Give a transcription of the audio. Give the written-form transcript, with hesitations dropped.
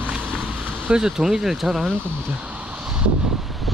그래서 동해진을 잘 아는 겁니다.